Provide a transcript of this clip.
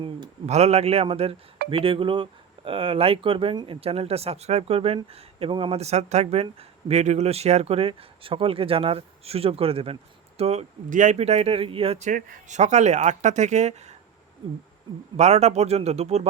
ভালো লাগলে আমাদের ভিডিওগুলো লাইক করবেন, চ্যানেলটা সাবস্ক্রাইব করবেন এবং আমাদের সাথে থাকবেন। ভিডিওগুলো শেয়ার করে সকলকে জানার সুযোগ করে দেবেন। তো ডিআইপি ডায়েটের ইয়ে হচ্ছে সকালে 8টা থেকে 12টা পর্যন্ত, দুপুর।